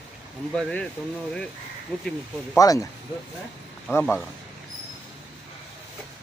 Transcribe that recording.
50, 90, 130. பாருங்க, அதான் பார்க்குறேன்.